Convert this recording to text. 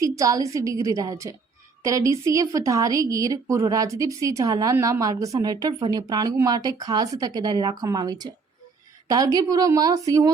40 degree રહે છે. ત્યારે ડીસીએફ ધારી ગીર પૂર્વ રાજદીપસિંહ ઝાલાના માર્ગદર્શન હેઠળ વન્ય પ્રાણીઓ માટે ખાસ તકેદારી રાખવામાં આવી છે. ધારગીર પૂર્વમાં સિંહો.